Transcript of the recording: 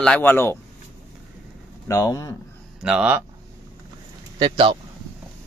Lái qua luôn. Đúng. Nữa. Tiếp tục.